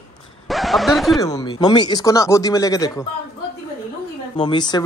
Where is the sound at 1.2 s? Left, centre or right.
Centre.